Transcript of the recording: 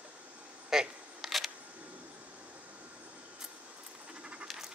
Hey.